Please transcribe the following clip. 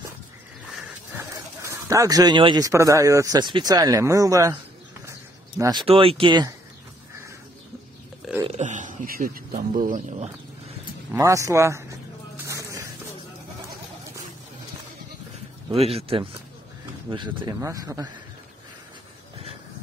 Также у него здесь продается специальное мыло, настойки. Еще что там было у него? Масло. Выжатое масло.